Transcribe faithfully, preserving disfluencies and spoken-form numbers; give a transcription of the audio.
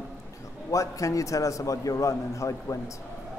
What can you tell us about your run and how it went?